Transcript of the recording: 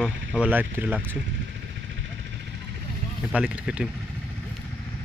अब लाइभतिर लाग्छु। Nepali cricket team.